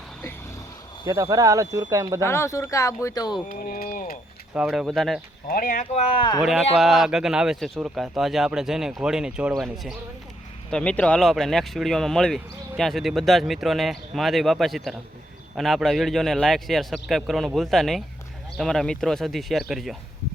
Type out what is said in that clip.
કે તો ખરા, હાલો ચુરકા એમ બધા. હાલો સુરકા આબુ તો. તો આપણે બધાને ઘોડી આંકવા ગગન આવે છે સુરકા. તો આજે આપણે જઈને ઘોડીને ચોડવાની છે. તો મિત્રો, હાલો આપણે નેક્સ્ટ વિડીયોમાં મળવી. ત્યાં સુધી બધા જ મિત્રોને મહાદેવ, બાપા સીતારામ. અને આપણા વિડીયોને like, share, subscribe કરવાનું ભૂલતા નહીં. તમારા મિત્રો સુધી શેર કરજો.